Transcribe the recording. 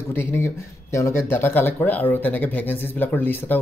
গোটেইখিনি তেওঁলোকে data collect কৰে আৰু তেনেকৈ ভেকেঞ্চিজবিলাকৰ লিষ্ট এটা।